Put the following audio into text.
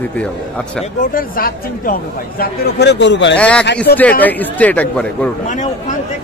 দিতেই হবে। আচ্ছা, এই গরুটার জাত চিনতে হবে ভাই, জাতের উপরে গরু বাড়ে। এক স্টেট একবারে গরুটা, মানে ওখান থেকে।